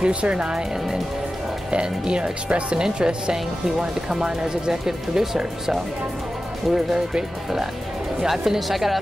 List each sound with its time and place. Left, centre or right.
0.0 s speech: right
1.7 s speech: right; by 8.9 s centre